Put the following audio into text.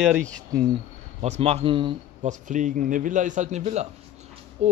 Herrichten, was machen, was pflegen. Eine Villa ist halt eine Villa.